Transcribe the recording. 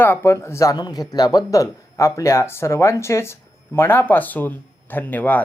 आपण जाणून घेतल्याबद्दल आपल्या सर्वांचेच मनापासून धन्यवाद.